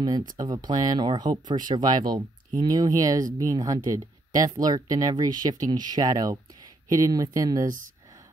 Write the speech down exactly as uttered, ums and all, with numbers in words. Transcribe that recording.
Of a plan or hope for survival. He knew he was being hunted. Death lurked in every shifting shadow, hidden within this.